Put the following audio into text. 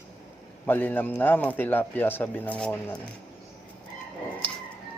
Malinamnam ang tilapia sa Binangonan.